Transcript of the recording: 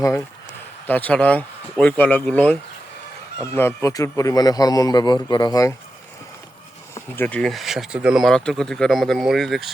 হয়। তাছাড়া ওই কলাগুলোয় আপনার প্রচুর পরিমাণে হরমোন ব্যবহার করা হয়, যেটি স্বাস্থ্যের জন্য মারাত্মক ক্ষতিকর। আমাদের মরিচ দেখছি।